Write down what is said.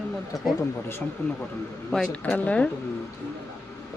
মধ্যে। Cotton body, সম্পূর্ণ cotton body. White colour। কটনের মধ্যে।